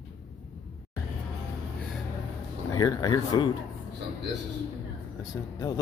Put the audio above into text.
I hear food. Some dishes. I said, no.